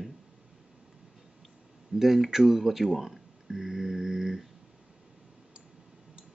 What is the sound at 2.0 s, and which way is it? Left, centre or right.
Speech, centre.